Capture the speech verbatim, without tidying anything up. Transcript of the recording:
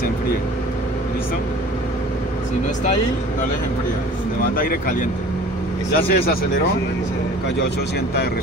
Enfríe. ¿Listo? Si no está ahí, no les enfría. Le manda aire caliente. Ya se desaceleró, cayó a ochocientos R.